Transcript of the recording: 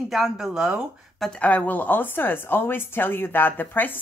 Down below, but I will also, as always, tell you that the prices